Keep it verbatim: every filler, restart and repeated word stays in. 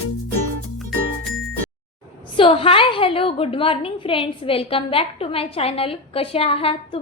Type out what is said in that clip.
So hi, hello, good morning friends, welcome back to my channel. कसे आहात?